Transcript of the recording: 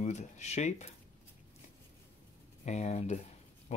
Shape, and well,